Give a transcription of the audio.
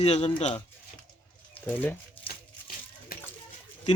অজন্তা। তাহলে?